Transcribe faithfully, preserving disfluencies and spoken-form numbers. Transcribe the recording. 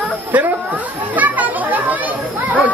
ペロッと。